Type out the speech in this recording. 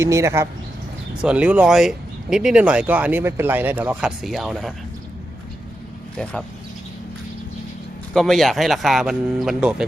ชิ้นนี้นะครับ ส่วนริ้วรอยนิดๆหน่อยๆก็อันนี้ไม่เป็นไรนะ เดี๋ยวเราขัดสีเอานะฮะ เนี่ยครับ ก็ไม่อยากให้ราคามันโดดไป